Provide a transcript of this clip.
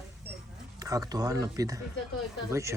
Актуально під вечір.